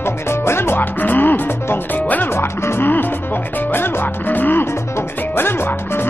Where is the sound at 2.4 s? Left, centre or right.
Left.